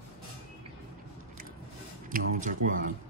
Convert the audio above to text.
然后再过来。